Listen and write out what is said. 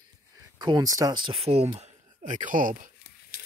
Corn starts to form a cob.